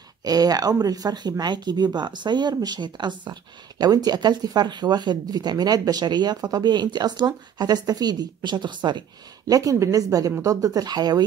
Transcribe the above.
عمر الفرخ معاكي بيبقى قصير، مش هيتأثر. لو انت اكلتي فرخ واخد فيتامينات بشرية فطبيعي انت أصلا هتستفيدي مش هتخسري. لكن بالنسبة لمضادة الحيوية.